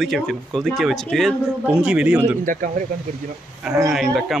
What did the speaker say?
கொதிக்க வைக்கணும். கொதிக்க வச்சுட்டு பொங்கி வெளியே வந்துடும். இந்த அக்கா மாதிரி உட்காந்து குடிக்கணும். இந்த அக்கா.